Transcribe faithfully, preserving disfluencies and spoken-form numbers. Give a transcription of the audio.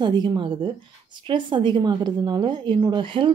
அதிகமாகுது. ஸ்ட்ரெஸ் அதிகமாகிறதுனால என்னோடய ஹெல்த்.